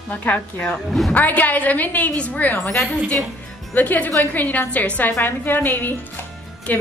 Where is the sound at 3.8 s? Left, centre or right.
Left.